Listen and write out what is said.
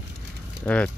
Evet.